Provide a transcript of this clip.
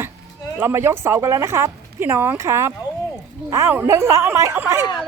เรามายกเสากันแล้วนะครับ พี่น้องครับ อ้าวหนึ่งแล้วเอาไหมเอาไหม